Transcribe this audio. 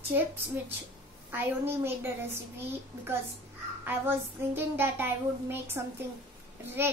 Chips, which I only made the recipe because I was thinking that I would make something red.